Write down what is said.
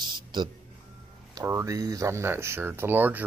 the 30s, I'm not sure. It's a larger